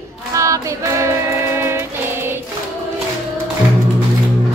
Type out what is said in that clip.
Happy birthday to you.